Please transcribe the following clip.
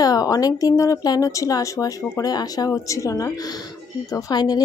অনেক দিন ধরে প্ল্যান হচ্ছিল আসবো আসবো করে, আসা হচ্ছিল না, তো ফাইনালি।